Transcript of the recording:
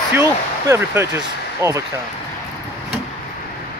Fuel with every purchase of a car.